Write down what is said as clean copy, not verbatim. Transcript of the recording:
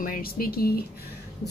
Comments भी की।